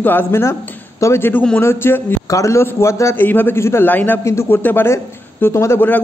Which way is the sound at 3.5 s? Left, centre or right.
Left.